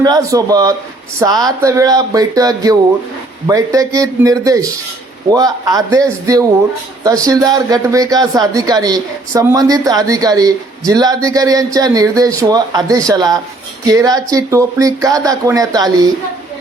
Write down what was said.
मंडळासोबत 7 वेळा बैठक घेऊन बैठकीत निर्देश व आदेश देऊन तहसीलदार, गटविकास अधिकारी, संबंधित अधिकारी, जिल्हाधिकारी यांच्या निर्देश व आदेशाला केराची टोपली का दाखवण्यात आली?